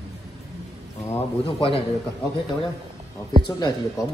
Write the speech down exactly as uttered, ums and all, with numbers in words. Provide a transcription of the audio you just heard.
Đó, bốn vòng quay này đều được ốc hết các bác nhé. Đó, phía trước này thì có.